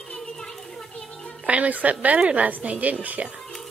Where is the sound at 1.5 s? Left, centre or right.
Right.